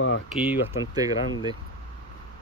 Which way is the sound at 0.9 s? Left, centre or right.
Centre.